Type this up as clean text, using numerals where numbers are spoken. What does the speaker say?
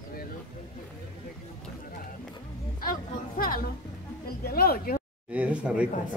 Ah, Gonzalo, el del hoyo. Sí, eso está rico.